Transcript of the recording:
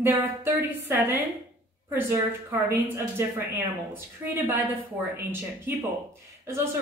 There are 37 preserved carvings of different animals created by the four ancient people. There's also